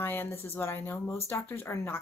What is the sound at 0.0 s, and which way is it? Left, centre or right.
Speech, left.